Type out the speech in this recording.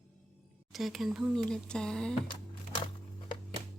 เจอกันพรุ่งนี้นะจ๊ะ